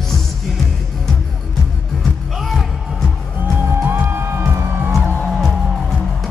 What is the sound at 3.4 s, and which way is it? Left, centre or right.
Music, right.